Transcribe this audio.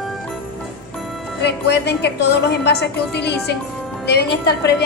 Recuerden que todos los envases que utilicen deben estar previamente.